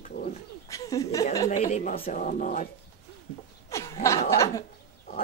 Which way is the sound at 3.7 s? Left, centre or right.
Centre.